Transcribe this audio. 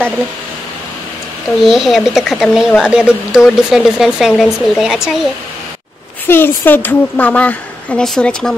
बाद में। तो ये है, अभी तक ख़त्म नहीं हुआ। अभी अभी दो different different fragrance मिल गए, अच्छा ही है। फिर से धूप मामा અને सूरज मामा।